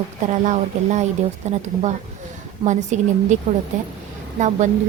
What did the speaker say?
ಹೋಗ್ತಾರಲ್ಲ, ಅವ್ರಿಗೆಲ್ಲ ಈ ದೇವಸ್ಥಾನ ತುಂಬ ಮನಸ್ಸಿಗೆ ನೆಮ್ಮದಿ ಕೊಡುತ್ತೆ. ನಾವು ಬಂದ್ವಿ.